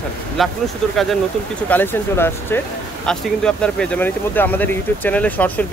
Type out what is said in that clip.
লাকনো সুতোর কাজের নতুন কিছু কালেকশন চলে আসছে, আসলে কিন্তু আপনারা পেয়ে যাবেন। ইতিমধ্যে আমাদের ইউটিউব চ্যানেলে সরাসরি।